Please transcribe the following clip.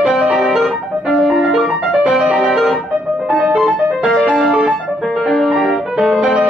(no speech)